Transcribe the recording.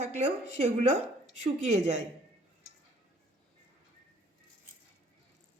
থাকলেও সেগুলো শুকিয়ে যায়।